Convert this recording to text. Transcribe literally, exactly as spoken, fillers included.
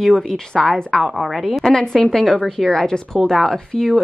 Few of each size out already. And then same thing over here, I just pulled out a few.